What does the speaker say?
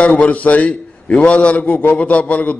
పరుస్తాయి. వివాదాలకు, కోపతాపాలకు.